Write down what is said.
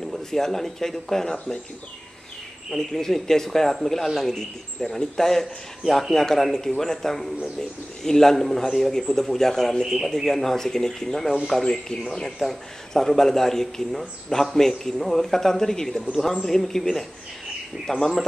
මොකද සියල්ල අනිත්‍යයි දුක්ඛයි අනාත්මයි කිව්වා. අනිත් මිනිස්සු නිට්ටයයි සුඛයි ආත්ම කියලා අල්ලන් ඉඳිද්දි. දැන් අනිත් අය යාඥා කරන්න කිව්වා, නැත්නම් මේ ඉල්ලන්න මොන හරි ඒ වගේ පුද පූජා කරන්න කිව්වා. දෙවියන් වහන්සේ කෙනෙක් ඉන්නවා, මැවුම් කරුවෙක් ඉන්නවා, නැත්නම් සර්ව බලධාරියෙක් ඉන්නවා, බ්‍රහ්මයෙක් ඉන්නවා. ඔය වගේ කතාන්දර කිව්වේ. දැන් බුදුහාමුදුරුවෝ එහෙම කිව්වේ නෑ. තමන්ම.